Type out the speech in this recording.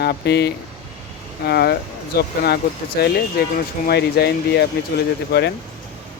আপনি জবটা না করতে চাইলে যে কোনো সময় রিজাইন দিয়ে আপনি চলে যেতে পারেন।